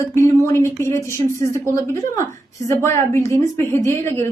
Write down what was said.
Bir limonilik, bir iletişimsizlik olabilir ama size bayağı bildiğiniz bir hediyeyle gelecek.